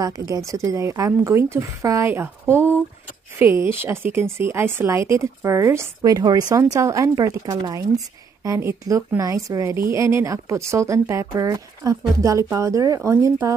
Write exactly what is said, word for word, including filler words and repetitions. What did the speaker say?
Back again. So today I'm going to fry a whole fish. As you can see, I sliced it first with horizontal and vertical lines, and it looked nice already. And then I put salt and pepper, I put garlic powder, onion powder.